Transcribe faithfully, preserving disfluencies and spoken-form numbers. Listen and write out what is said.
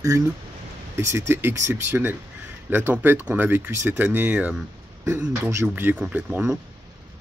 Une, et c'était exceptionnel. La tempête qu'on a vécue cette année, euh, dont j'ai oublié complètement le nom.